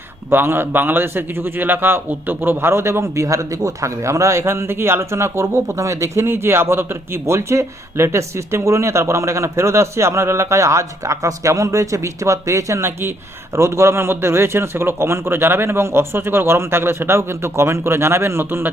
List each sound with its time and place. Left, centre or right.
0.3 s a man's voice: right